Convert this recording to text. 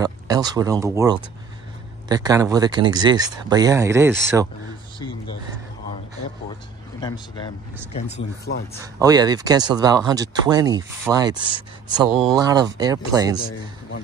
Elsewhere in the world that kind of weather can exist. But yeah, it is. So we've seen that our airport in Amsterdam is canceling flights. Oh yeah, they've canceled about 120 flights. It's a lot of airplanes. Yesterday,